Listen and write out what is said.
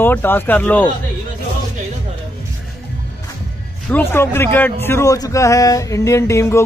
Toss कर लो। Rooftop cricket शुरू हो चुका है। इंडियन टीम को।